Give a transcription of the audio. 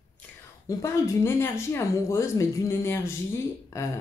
On parle d'une énergie amoureuse, mais d'une énergie